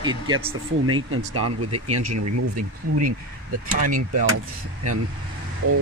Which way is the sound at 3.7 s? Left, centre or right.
Right.